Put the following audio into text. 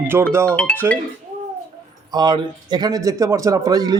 জোর দেওয়া হচ্ছে। আর এখানে দেখতে পাচ্ছেন আপনারা ইলিশ।